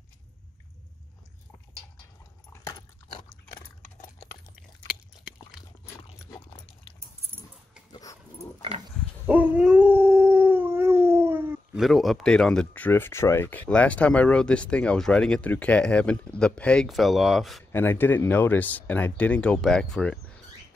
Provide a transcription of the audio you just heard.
Little update on the drift trike. Last time I rode this thing, I was riding it through Cat Heaven. The peg fell off and I didn't notice and I didn't go back for it.